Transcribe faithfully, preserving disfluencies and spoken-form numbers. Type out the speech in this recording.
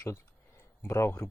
Що брав гриб.